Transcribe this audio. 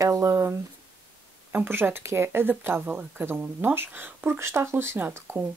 Ela é um projeto que é adaptável a cada um de nós, porque está relacionado com